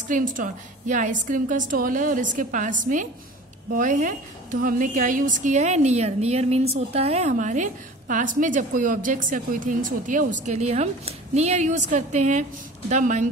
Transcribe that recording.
Cream stall, ये ice cream का stall है और इसके पास में बॉय है, तो हमने क्या यूज किया है? Near. Near means होता है हमारे पास में, जब कोई ऑब्जेक्ट्स या कोई थिंग्स होती है उसके लिए हम नियर यूज करते हैं। द